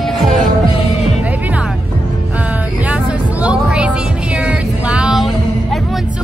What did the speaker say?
Maybe not. Yeah, so it's a little crazy in here. It's loud. Everyone's so